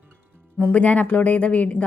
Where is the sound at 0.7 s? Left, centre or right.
Left.